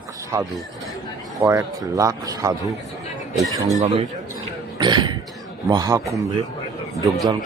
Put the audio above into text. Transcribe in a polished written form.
সাধু, কয়েক লাখ সাধু এই সঙ্গমের মহাকুম্ভে যোগদান।